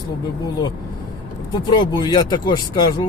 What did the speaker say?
Би було. Попробую, я також скажу.